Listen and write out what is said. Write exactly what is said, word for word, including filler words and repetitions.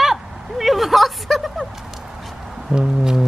Up! We blossom.